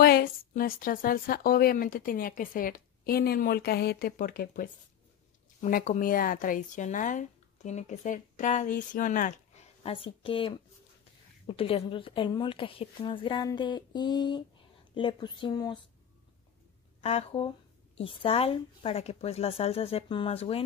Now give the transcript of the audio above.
Pues nuestra salsa obviamente tenía que ser en el molcajete porque pues una comida tradicional tiene que ser tradicional. Así que utilizamos el molcajete más grande y le pusimos ajo y sal para que pues la salsa sepa más buena.